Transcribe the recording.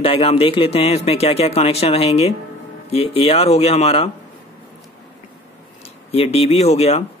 Diagram देख लेते हैं, इसमें क्या क्या कनेक्शन रहेंगे। ये AR हो गया हमारा, ये DB हो गया,